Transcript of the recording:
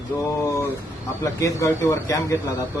जो आपला केस गळतीवर कॅम्प घेतला जातो.